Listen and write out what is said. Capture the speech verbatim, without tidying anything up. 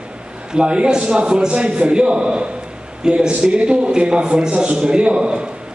La ira es una fuerza inferior y el espíritu tiene una fuerza superior.